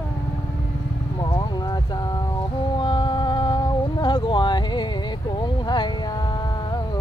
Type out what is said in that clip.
Mong sao un gọi cũng hay.